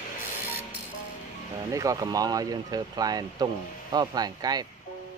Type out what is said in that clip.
នេះក៏កំងឲ្យយើងធ្វើផ្លែអន្ទង់អូផ្លែកែប។